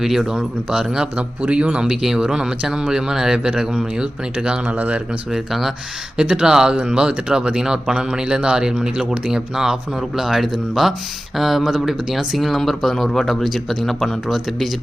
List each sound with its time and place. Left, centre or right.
0.0 s speech: centre
0.7 s speech: right
1.1 s a man's voice: right
2.0 s speech: centre
5.3 s speech: centre
6.2 s speech: right; by 14.7 s centre